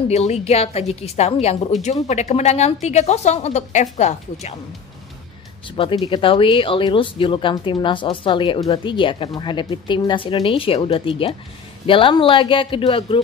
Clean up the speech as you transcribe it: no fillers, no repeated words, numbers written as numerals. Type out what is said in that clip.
Di Liga Tajikistan yang berujung pada kemenangan 3-0 untuk FK Khujand. Seperti diketahui, Olyroos julukan Timnas Australia U23 akan menghadapi Timnas Indonesia U23 dalam laga kedua grup.